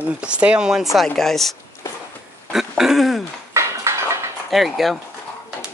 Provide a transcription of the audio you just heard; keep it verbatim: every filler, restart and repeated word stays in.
Stay on one side, guys. There you go.